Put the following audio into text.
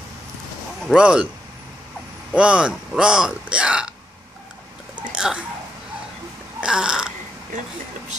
Roll. One, roll. Yeah. Yeah. Yeah.